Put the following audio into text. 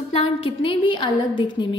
Plant कितने भी अलग दिखने में।